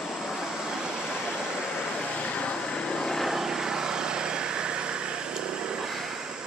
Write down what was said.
(no speech)